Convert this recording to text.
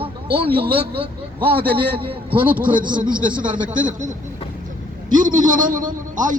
10 yıllık vadeli konut kredisi müjdesi vermektedir. 1 milyonun ay.